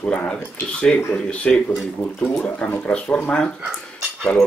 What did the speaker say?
Che secoli e secoli di cultura hanno trasformato.